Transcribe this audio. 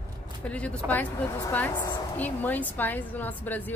Feliz Dia dos Pais para todos os pais e mães pais do nosso Brasil.